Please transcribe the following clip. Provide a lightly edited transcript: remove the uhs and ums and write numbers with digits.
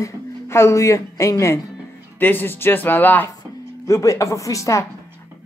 Hallelujah, amen. This is just my life. A little bit of a freestyle.